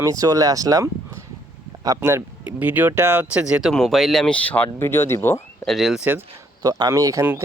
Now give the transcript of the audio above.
আমি চলে আসলাম। আপনার ভিডিওটা হচ্ছে যেহেতু মোবাইলে আমি শর্ট ভিডিও দিব রিলসের, তো আমি এখান।